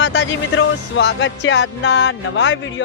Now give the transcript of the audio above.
માતાજી મિત્રો, સ્વાગત છે આજના નવા વિડીયો.